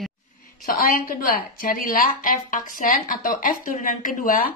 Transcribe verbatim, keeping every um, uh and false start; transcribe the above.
Soal yang kedua, carilah F aksen atau F turunan kedua.